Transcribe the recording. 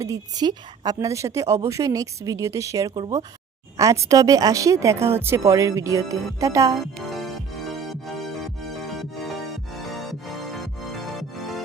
দিচ্ছি, আপনাদের সাথে অবশ্যই নেক্সট ভিডিওতে শেয়ার করব। আজ তবে আসি, দেখা হচ্ছে পরের ভিডিওতে। টাটা।